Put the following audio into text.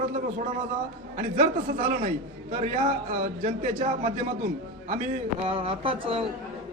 लवकर सोडवला जावा आणि जर तसं झालं नाही तर या जनतेच्या माध्यमातून आम्ही आताच.